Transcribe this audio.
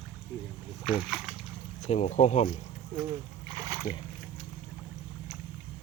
ใส่หม้อข้าวหอม เนี่ย